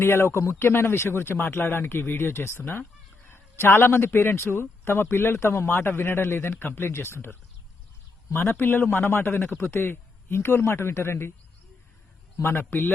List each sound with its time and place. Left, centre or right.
0.0 s a man's voice: left
12.4 s a man's voice: left